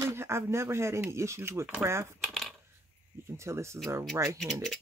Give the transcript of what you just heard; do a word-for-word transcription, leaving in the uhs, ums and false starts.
I've never had any issues with craft. You can tell this is a right-handed.